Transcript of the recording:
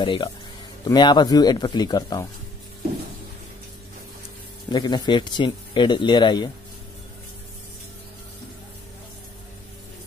करेगा। तो मैं यहाँ पर व्यू एड पर क्लिक करता हूँ। लेकिन फेट एड ले रहा है ये।